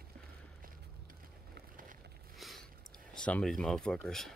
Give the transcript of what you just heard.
Some of these motherfuckers.